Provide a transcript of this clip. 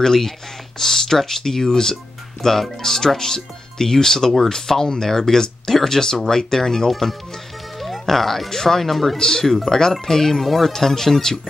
Really stretch the use of the word found there, because they were just right there in the open. Alright, try number 2. I gotta pay more attention to